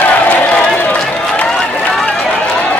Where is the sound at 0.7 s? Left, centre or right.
Left.